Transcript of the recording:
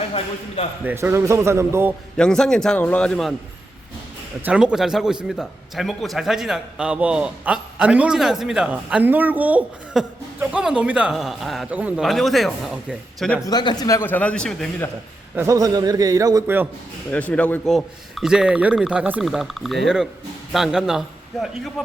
잘 살고 있습니다. 네, 서울정비 서문산점도 영상엔 잘 안 올라가지만 잘 먹고 잘 살고 있습니다. 잘 먹고 잘 살진 않. 아, 뭐, 안 놀고 잘 먹진 않습니다. 아, 안 놀고 조금만 놉니다. 조금만 더 많이 오세요. 아, 오케이. 전혀 부담 갖지 말고 전화 주시면 됩니다. 서부산점 이렇게 일하고 있고요. 열심히 일하고 있고 이제 여름이 다 갔습니다. 이제 여름 다 안 갔나? 야, 이거 봐.